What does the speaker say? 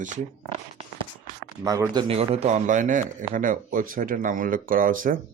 নাগরিকদের নিকট হতে অনলাইনে এখানে ওয়েবসাইটের নাম উল্লেখ করা আছে।